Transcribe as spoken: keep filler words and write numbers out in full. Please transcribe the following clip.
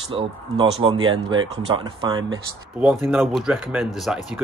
Little nozzle on the end where it comes out in a fine mist. But one thing that I would recommend is that if you're